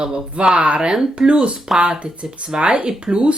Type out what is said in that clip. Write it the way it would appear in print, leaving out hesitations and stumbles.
Waren плюс Partizip 2 і плюс.